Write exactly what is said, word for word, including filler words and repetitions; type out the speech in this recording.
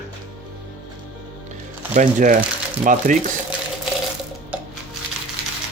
Będzie Matrix.